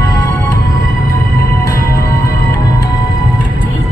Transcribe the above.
(no speech)